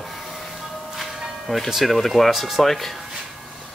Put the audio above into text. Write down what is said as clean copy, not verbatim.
And we can see that what the glass looks like.